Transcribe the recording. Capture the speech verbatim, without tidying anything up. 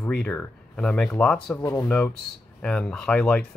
Reader, and I make lots of little notes and highlight